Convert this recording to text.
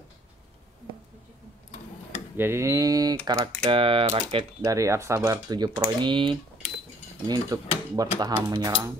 Jadi ini karakter raket dari Arsaber 7 Pro ini untuk bertahan menyerang.